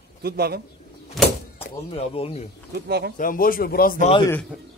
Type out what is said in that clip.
Tut bakın. Olmuyor abi, olmuyor. Tut bakın. Sen boş ver, burası daha iyi.